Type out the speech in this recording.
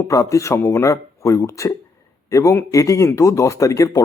প্রাপ্তির সম্ভাবনা হয়ে উঠছে এবং এটি কিন্তু 10 তারিখের পর।